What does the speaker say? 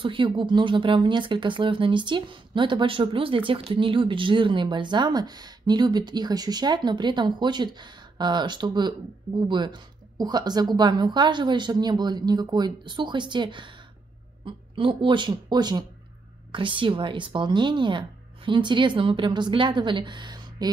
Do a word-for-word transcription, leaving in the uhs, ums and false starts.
Сухих губ нужно прям в несколько слоев нанести, но это большой плюс для тех, кто не любит жирные бальзамы, не любит их ощущать, но при этом хочет, чтобы губы за губами ухаживали, чтобы не было никакой сухости. Ну, очень-очень красивое исполнение. Интересно, мы прям разглядывали.